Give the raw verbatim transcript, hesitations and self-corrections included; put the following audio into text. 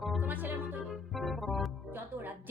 তোমার ছেলের মতোই। যত রাজ্যে।